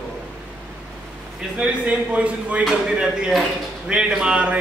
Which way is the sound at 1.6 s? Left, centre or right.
Centre.